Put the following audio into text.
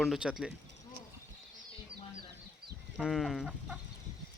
बंडूच्यातले.